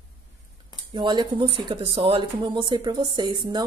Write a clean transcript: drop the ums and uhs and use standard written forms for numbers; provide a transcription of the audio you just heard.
E olha como fica, pessoal, olha como eu mostrei pra vocês. Não